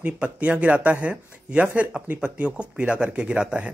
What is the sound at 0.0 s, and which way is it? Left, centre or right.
Speech, right.